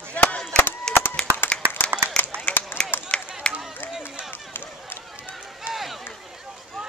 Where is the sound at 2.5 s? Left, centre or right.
Left.